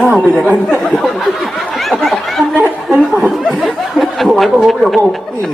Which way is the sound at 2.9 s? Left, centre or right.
Centre.